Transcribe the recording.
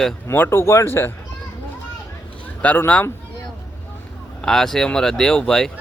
મોટું કોણ છે? તારું નામ? આ છે અમારા દેવભાઈ.